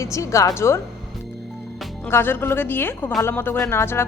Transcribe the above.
দিচ্ছি গাজর। গাজরগুলোকে দিয়ে খুব ভালো মতো করে নাড়াচাড়া।